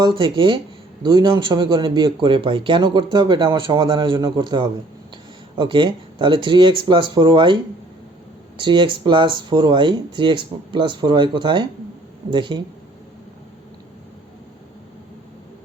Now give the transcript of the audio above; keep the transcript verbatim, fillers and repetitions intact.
থেকে দুই নং সমীকরণে বিয়োগ করে পাই। কেন করতে হবে? এটা আমার সমাধানের জন্য করতে হবে। ওকে, তাহলে three x plus four y, three x plus four y, three x plus four y কোথায় দেখি।